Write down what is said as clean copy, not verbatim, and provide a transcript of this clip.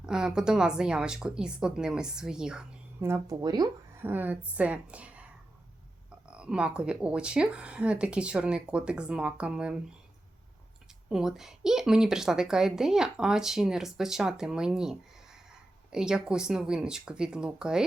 Подала заявочку із одним із своїх наборів. Це макові очі, такий чорний котик з маками. От. І мені прийшла така ідея, а чи не розпочати мені якусь новиночку від Лука.